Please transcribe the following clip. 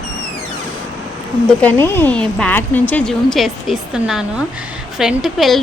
అందుకని బ్యాక్ నుంచే జూమ్ చేసి తీస్తున్నాను. ఫ్రంట్కి.